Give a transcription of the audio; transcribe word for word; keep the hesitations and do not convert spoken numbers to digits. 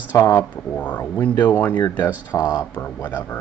Desktop or a window on your desktop or whatever.